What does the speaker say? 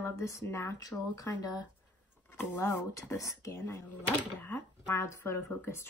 I love this natural kind of glow to the skin. I love that. Mild photofocus